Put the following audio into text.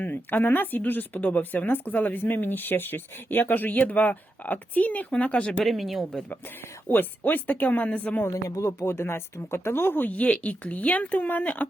Ананас їй дуже сподобався. Вона сказала: "Візьми мені ще щось". І я кажу: "Є два акційних", вона каже: "Бери мені обидва". Ось таке у мене замовлення було по 11 каталогу. Є і клієнти у мене.